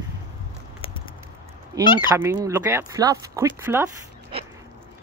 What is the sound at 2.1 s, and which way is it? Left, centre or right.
Speech, centre.